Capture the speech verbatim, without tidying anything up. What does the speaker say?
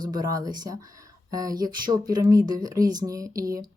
Збиралися. Якщо піраміди різні і